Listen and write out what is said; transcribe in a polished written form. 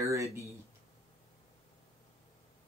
Parody.